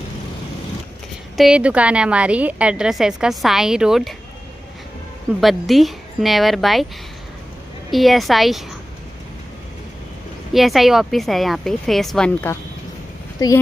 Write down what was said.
तो ये दुकान है हमारी, एड्रेस है इसका Sai road, Baddi, near by ESI office है यहाँ पे, फेस 1 का। तो यही।